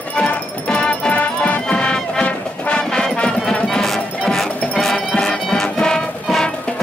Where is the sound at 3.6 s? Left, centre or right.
Centre.